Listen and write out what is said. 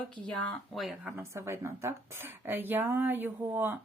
Я. Ой, як гарно все видно, так? Я його.